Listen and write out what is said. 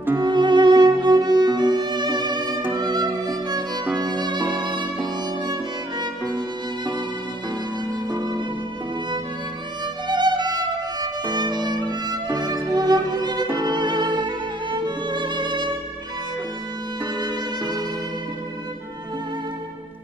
(no speech)